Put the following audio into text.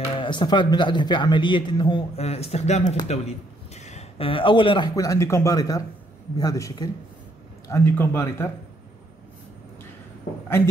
استفاد من عندها في عملية انه استخدامها في التوليد. اولا راح يكون عندي comparator بهذا الشكل، عندي comparator، عندي.